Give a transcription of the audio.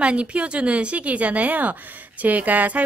많이 피워주는 시기잖아요. 제가